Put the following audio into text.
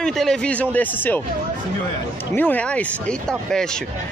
Um Television desse seu? R$ 1.000. R$ 1.000? Eita peste.